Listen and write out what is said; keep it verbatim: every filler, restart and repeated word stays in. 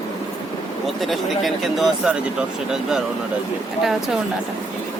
প্রত্যেকটার সাথে can can দেওয়া আছে, আর এই যে টপ সেট আসবে আর ওড়নাটা আসবে। এটা হচ্ছে ওড়নাটা।